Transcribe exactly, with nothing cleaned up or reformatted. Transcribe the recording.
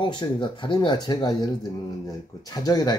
옥션입니다. 다름이야 제가 예를 들면 이제 그 자정이라.